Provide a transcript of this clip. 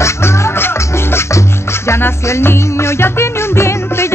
Ya nació el niño, ya tiene un diente.